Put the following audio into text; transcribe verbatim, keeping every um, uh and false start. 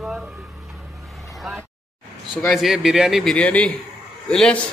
So guys, ये biryani biryani. Elias.